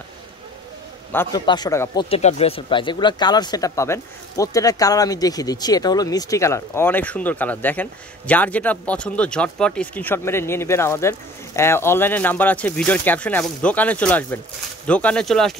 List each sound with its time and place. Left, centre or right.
1.1 s speech: centre
2.0 s speech: left; by 15.5 s centre